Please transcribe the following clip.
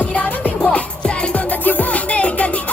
이라면 미워. 다른 건 다 지워. 내가 네.